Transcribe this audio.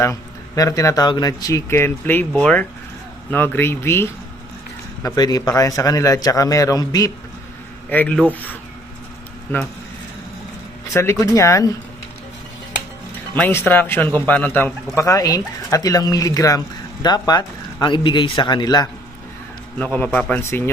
Meron tinatawag na chicken flavor, no, gravy na pwedeng ipakain sa kanila, at saka merong beef egg loaf, no. Sa likod niyan, may instruction kung paano tamang pagpapakain at ilang milligram dapat ang ibigay sa kanila. No, kung mapapansin nyo.